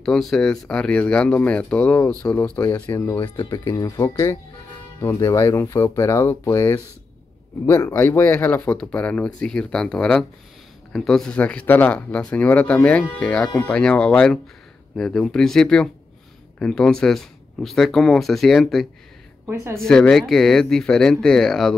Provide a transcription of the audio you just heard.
Entonces, arriesgándome a todo, solo estoy haciendo este pequeño enfoque donde Byron fue operado. Pues, bueno, ahí voy a dejar la foto para no exigir tanto, ¿verdad? Entonces aquí está la señora también, que ha acompañado a Byron desde un principio. Entonces, ¿usted cómo se siente? Pues se ve que es diferente a